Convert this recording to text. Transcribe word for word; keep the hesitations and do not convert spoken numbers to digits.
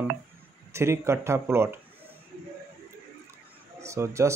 Three kattha plot. So just.